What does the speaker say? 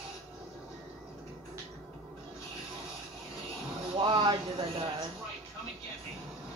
Why did I die? Right, come and get me.